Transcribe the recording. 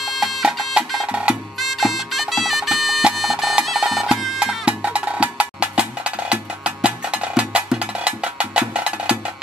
(no speech)